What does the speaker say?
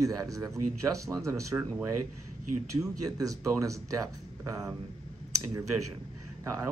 That is that if we adjust the lens in a certain way, you do get this bonus depth in your vision. Now, I